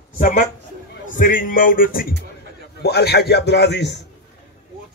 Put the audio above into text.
Sa mag Serigne Maodo Sy bu Alxaaji Abdoul Aziz.